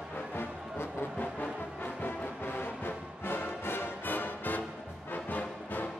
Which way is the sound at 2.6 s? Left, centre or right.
Left.